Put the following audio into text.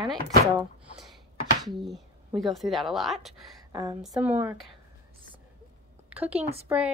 So we go through that a lot. Some more cooking spray.